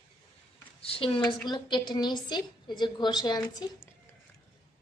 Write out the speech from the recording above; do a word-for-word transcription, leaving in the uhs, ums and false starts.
শিং মাছগুলো কেটে নিয়েছি, এই যে ঘষে আনছি।